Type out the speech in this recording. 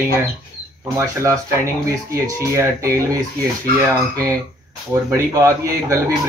है। तो माशाल्लाह स्टैंडिंग भी इसकी अच्छी है, टेल भी इसकी अच्छी है, आंखें, और बड़ी बात ये गल भी।